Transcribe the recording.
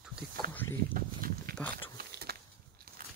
Tout est congelé de partout.